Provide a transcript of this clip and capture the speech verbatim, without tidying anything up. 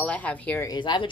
All I have here is I have a